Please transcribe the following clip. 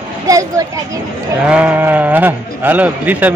ગલગોટા જેવી. હા, હાલો ગ્રીસા.